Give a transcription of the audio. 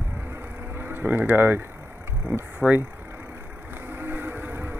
So we're going to go number 3.